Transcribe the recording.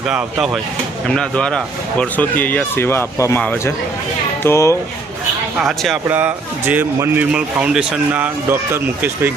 આવતા હોય એમના દ્વારા વર્ષોથી અહીંયા સેવા આપવામાં આવે છે. તો આ છે આપણા જે મન નિર્મલ ફાઉન્ડેશનના ડૉક્ટર મુકેશભાઈ.